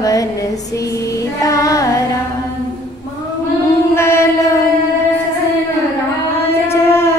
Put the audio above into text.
Sitaram Mangal.